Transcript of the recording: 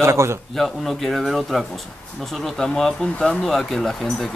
Otra cosa. Ya uno quiere ver otra cosa. Nosotros estamos apuntando a que la gente que